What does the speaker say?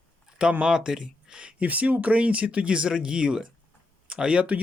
та матері. І всі українці тоді зраділи. А я тоді.